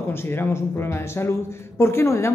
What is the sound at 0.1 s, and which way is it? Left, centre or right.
Speech, left.